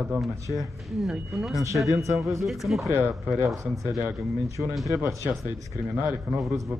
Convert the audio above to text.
Doamna, ce? Nu-i cunosc. În ședință am văzut că nu prea păreau să înțeleagă. Minciună întreba ce asta e discriminare, că nu au vrut să vă